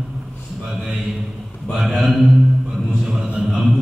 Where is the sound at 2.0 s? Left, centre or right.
Centre.